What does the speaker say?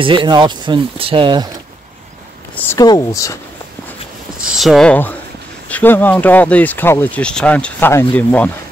Visiting Audfont schools. So she's going around all these colleges trying to find him one.